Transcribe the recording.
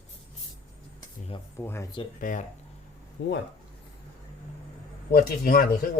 นี่ครับ ปู่ให้ 78 งวดที่สิฮอดนี่คือ